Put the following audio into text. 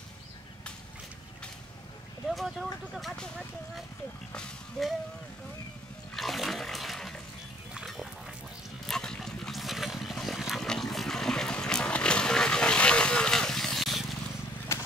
দেখো, ছোট দুটো খাচ্ছে, খাচ্ছে, খাচ্ছে।